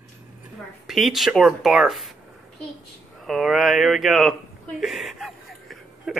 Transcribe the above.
Peach or barf? Peach. All right, here we go. Please.